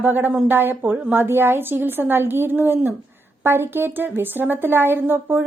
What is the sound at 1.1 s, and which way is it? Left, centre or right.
Speech, right.